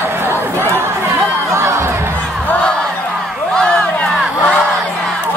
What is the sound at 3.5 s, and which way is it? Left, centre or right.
Crowd, centre.